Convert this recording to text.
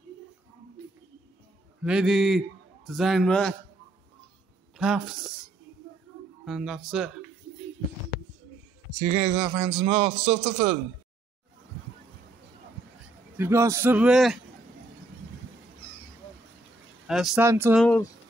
Lady Design Wear, Crafts, and that's it. See you guys, I find some more stuff to film. You've got Subway, Santos.